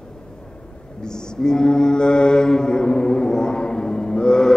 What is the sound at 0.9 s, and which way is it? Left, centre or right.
Mantra, centre.